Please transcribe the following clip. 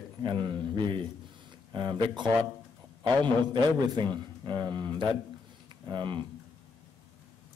And we record almost everything that.